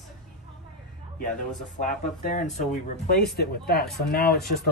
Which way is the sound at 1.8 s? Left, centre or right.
Left.